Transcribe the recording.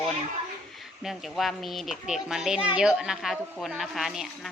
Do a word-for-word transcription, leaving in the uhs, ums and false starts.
น เนื่องจากว่ามีเด็กๆมาเล่นเยอะนะคะ ทุกคนนะคะเนี่ยนะ